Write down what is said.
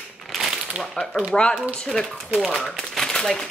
Rotten to the core. Like